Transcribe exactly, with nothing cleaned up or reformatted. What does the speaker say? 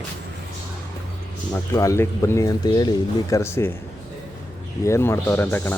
ಮಕ್ಕಳು ಅಲ್ಲಿಗೆ ಬನ್ನಿ ಅಂತ ಹೇಳಿ ಇಲ್ಲಿ ಕರೆಸಿ ಏನು ಮಾಡ್ತಾವ್ರೆ ಅಂತ ಕಣ.